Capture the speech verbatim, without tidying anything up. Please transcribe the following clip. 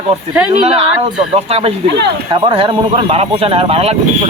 করছে, পিছনদারে আরো দ- দশ টাকা বেশি দিবে। তারপর হ্যাঁ মনে করেন ভাড়া পোষায় না, আর ভাড়া লাগবে দুশো।